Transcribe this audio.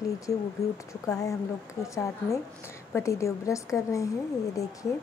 लीजिए वो भी उठ चुका है हम लोग के साथ में। पतिदेव ब्रश कर रहे हैं, ये देखिए।